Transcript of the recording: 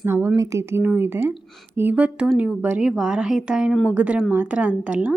ನವಮಿ ತಿಥಿನೂ ಇದೆ. ಇವತ್ತು ನೀವು ಬರೀ ವಾರಾಹಿ ತಾಯಿನ ಮುಗಿದ್ರೆ ಮಾತ್ರ ಅಂತಲ್ಲ.